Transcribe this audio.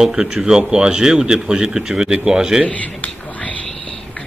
Que tu veux encourager ou des projets que tu veux décourager? Je veux décourager.